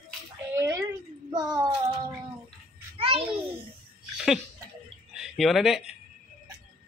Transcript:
Gimana, Dek?